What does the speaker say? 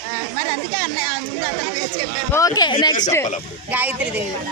మరి అందుకే అన్నయ్య ముందు అతని పేరు చెప్పాను. Okay, next. Gayatri Devi.